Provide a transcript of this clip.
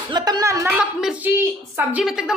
मतलब ना नमक मिर्ची सब्जी में तो एकदम।